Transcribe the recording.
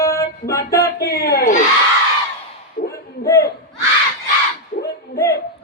माता की! वंदे वंदे.